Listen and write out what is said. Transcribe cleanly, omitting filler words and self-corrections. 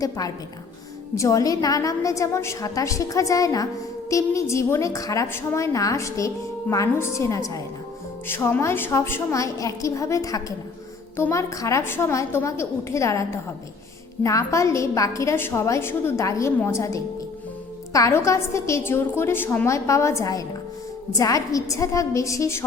পারবে না। জলে না নামলে যেমন সাঁতার শেখা যায় না, তেমনি জীবনে খারাপ সময় না আসলে মানুষ চেনা যায় না। সময় সব সময় একইভাবে থাকে না। তোমার খারাপ সময় তোমাকে উঠে দাঁড়াতে হবে, না পারলে বাকিরা সবাই শুধু দাঁড়িয়ে মজা দেখবে। কারো কাছ থেকে জোর করে সময় পাওয়া যায় না। যার ইচ্ছা থাকবে সে।